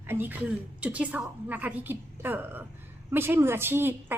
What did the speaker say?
อันนี้คือจุดที่2นะคะที่กิ๊บ ไม่ใช่มืออาชีพแต่